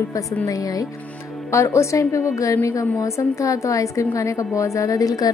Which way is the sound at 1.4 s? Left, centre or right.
Left.